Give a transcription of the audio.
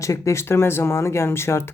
Gerçekleştirme zamanı gelmiş artık.